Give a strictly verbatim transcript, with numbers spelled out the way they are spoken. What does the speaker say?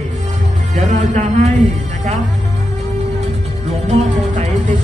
เดี๋ยวเราจะให้นะครับ หลวงพ่อโกไสย